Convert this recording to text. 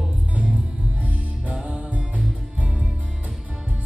Odpuść nam.